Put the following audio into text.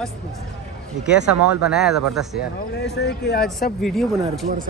मस्त मस्त। ये कैसा माहौल बनाया है, ज़बरदस्त यार। माहौल ऐसा है कि आज सब वीडियो बना रहे तुम्हारे।